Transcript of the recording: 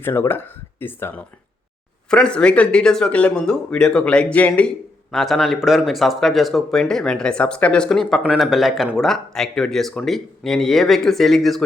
కూడా ఇస్తాను. Friends, vehicle డీటెయిల్స్లోకి వెళ్ళే ముందు వీడియోకి ఒక లైక్ చేయండి. నా ఛానల్ ఇప్పటివరకు మీరు సబ్స్క్రైబ్ చేసుకోకపోయింటే వెంటనే సబ్స్క్రైబ్ చేసుకుని పక్కన బెల్ ఐకాన్ కూడా యాక్టివేట్ చేసుకోండి. నేను ఏ వెహికల్ సేలింగ్ తీసుకు.